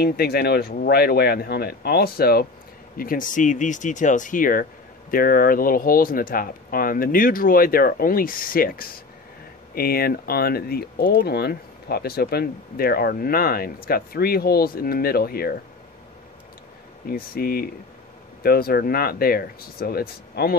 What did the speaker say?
Things I noticed right away on the helmet. Also, you can see these details here. There are the little holes in the top. On the Newdroid, there are only 6. And on the old one, pop this open, there are 9. It's got 3 holes in the middle here. You can see those are not there. So it's